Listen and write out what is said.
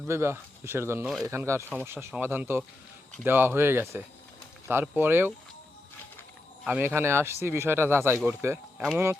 বা কিসের জন্য? এখানকার সমস্যার সমাধান তো দেওয়া হয়ে গেছে। তারপরেও আমি এখানে আসছি বিষয়টা যাচাই করতে। এমনও।